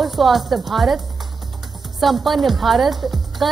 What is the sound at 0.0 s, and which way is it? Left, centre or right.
A woman's voice, centre.